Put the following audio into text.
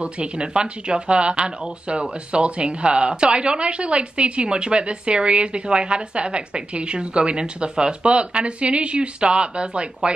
Taking advantage of her and also assaulting her. So I don't actually like to say too much about this series because I had a set of expectations going into the first book, and as soon as you start, there's like quite